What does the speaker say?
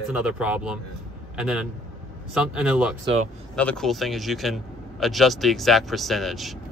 That's another problem. And then look, so another cool thing is you can adjust the exact percentage.